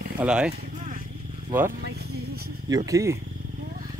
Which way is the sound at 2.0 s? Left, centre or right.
Right.